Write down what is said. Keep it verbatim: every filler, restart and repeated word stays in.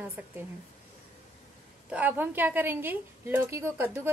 सकते हैं। तो अब हम क्या करेंगे, लौकी को कद्दूकस।